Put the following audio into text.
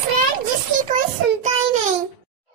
Friend जिसकी कोई सुनता ही नहीं।